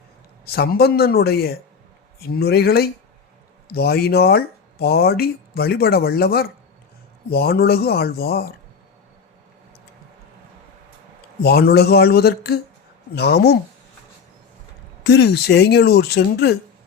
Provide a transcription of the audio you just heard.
சம்பந்தனுடைய இன்னுரைகளை வாயினால் பாடி வழிபட வல்லவர் வானுலகு ஆழ்வார். வானுலகு ஆழ்வதற்கு நாமும் திரு சேய்ஞலூர் சென்று.